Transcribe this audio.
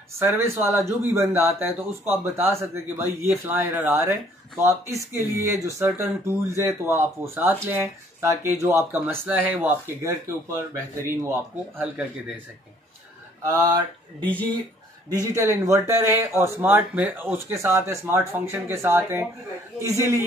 Service वाला जो भी बंदा आता है तो उसको आप बता सकते हैं कि भाई ये फलां एरर आ रहा है, तो आप इसके लिए जो सर्टन टूल्स है तो आप वो साथ लें ताकि जो आपका मसला है वो आपके घर के ऊपर बेहतरीन वो आपको हल करके दे सकें। डिजिटल इन्वर्टर है और स्मार्ट में उसके साथ है, स्मार्ट फंक्शन के साथ है। इजीली।